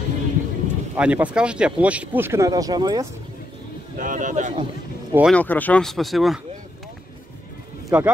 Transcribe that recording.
А не подскажете, площадь Пушкина, это же оно есть? Да. Понял, хорошо, спасибо. Как?